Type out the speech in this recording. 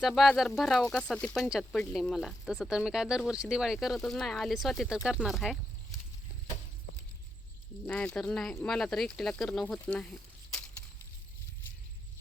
बाजार भरावं कसा ती पंचायत पडली मला. तसं तर मी काय दरवर्षी दिवाळी करतच नाही, आली स्वाती तर करणार आहे, नाही तर नाही. मला तर एकटीला करणं होत नाही.